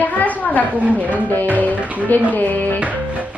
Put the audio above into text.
하나씩만 갖고 오면 되는데, 두 개인데.